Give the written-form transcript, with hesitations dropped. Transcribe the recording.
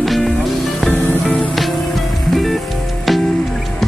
(no speech)